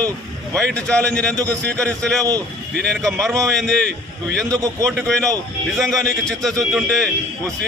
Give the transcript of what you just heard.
White ఛాలెంజ్ని ఎందుకు స్వీకరిస్తలేవు? దీని వెనుక మర్మమైంది. నువ్వు ఎందుకు కోర్టుకు పోయినావు? నిజంగా నీకు చిత్తశుద్ధి ఉంటే నువ్వు.